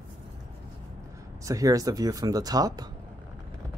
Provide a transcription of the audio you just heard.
So here's the view from the top.